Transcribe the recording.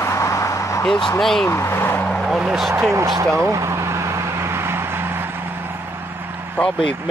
His name on this tombstone, probably